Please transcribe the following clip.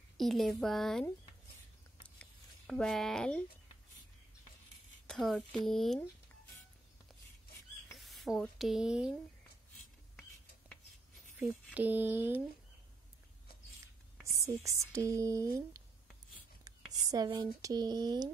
11, 12, 13, 14, 15, 16, 17.